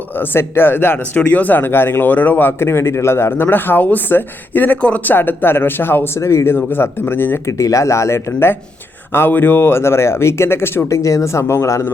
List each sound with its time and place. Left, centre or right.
0.2 s speech: left
7.6 s speech: left